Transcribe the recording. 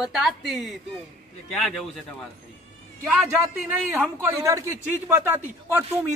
बताती तुम। એટલે ક્યાં જવું છે તમારે? क्या जाती नहीं, हमको इधर की चीज बताती और तुम।